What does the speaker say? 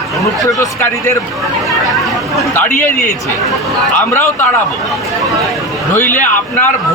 অনুপ্রবেশকারীদের তাড়িয়ে দিয়েছে, আমরাও তাড়াবো। নইলে আপনার।